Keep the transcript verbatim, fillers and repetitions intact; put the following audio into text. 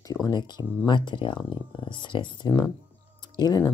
O nekim materijalnim sredstvima ili nam